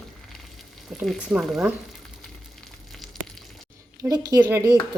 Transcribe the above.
ಬಿಟ್ಟು ಮಿಕ್ಸ್ ಮಾಡುವ. ನೋಡಿ, ಖೀರ್ ರೆಡಿ ಇತ್ತು.